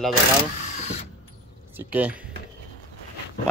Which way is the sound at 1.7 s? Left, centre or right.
Centre.